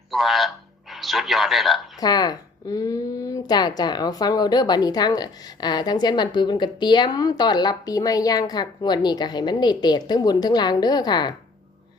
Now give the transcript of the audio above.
คือว่าสุดยอดเลยล่ะ ค่ะ จ้าจ้าเอาฟังเอาเด้อบัดนี้ทางเซียนบ้านผือเพิ่นก็เตรียมต้อนรับปีใหม่อย่างคักงวดนี้ก็ให้มันได้แตกทั้งบนทั้งล่างเด้อค่ะ